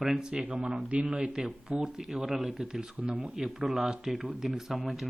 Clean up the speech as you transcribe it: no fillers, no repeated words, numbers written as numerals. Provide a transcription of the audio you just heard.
Friends, ఇక మనం దీనిలో అయితే పూర్తి వివరాలు అయితే తెలుసుకుందాము. ఎప్పుడు లాస్ట్ డేటు, దీనికి సంబంధించిన.